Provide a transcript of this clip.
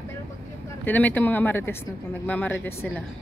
Tignan mo itong mga marites na ito. Nagmamarites sila.